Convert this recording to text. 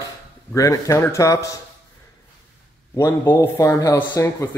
Granite countertops, one bowl farmhouse sink with